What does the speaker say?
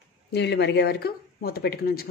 నీళ్లు మరిగే వరకు మూత పెట్టుకుని ఉంచుకుందాం.